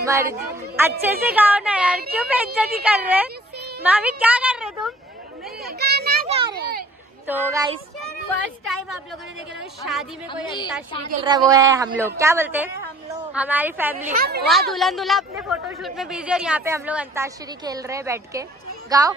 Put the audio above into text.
मर्जी अच्छे से गाओ ना यार, क्यों बेइज्जती कर रहे हैं? मामी क्या कर रहे तुम? गाना गा रहे। तो guys first time आप लोगों ने देखा होगा शादी में कोई अंताक्षरी खेल रहा है, वो है हम लोग। क्या बोलते हैं? हमारी फैमिली। वहाँ दुल्हन दूल्हा अपने फोटोशूट में बिजी और यहाँ पे हम लोग अंताक्षरी खेल रहे हैं बैठ के। गाओ।